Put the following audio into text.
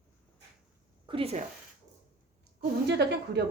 그리세요. 그 문제다 그냥 그려버려.